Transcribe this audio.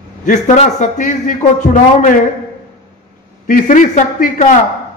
जिस तरह सतीश जी को चुनाव में तीसरी शक्ति का